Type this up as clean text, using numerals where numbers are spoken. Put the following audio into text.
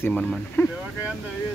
Hermano.